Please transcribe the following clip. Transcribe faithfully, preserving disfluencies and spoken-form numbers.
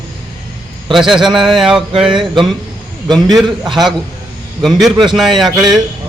प्रशासनाने याकडे गं गंभीर हा गंभीर प्रश्न आहे, याकडे.